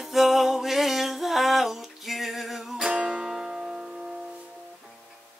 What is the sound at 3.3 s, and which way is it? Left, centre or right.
Music, centre.